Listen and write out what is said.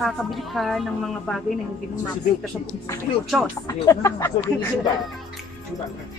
Makakabili ka ng mga bagay na hindi mo makikita sa buong Diyos. 这给你900，900块。